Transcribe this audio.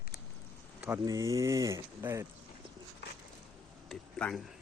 ตอนนี้ได้ ติดตั้ง